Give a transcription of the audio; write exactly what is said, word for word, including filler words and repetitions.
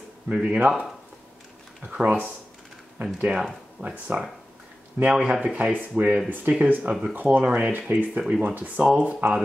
Moving it up, across, and down, like so. Now we have the case where the stickers of the corner and edge piece that we want to solve are the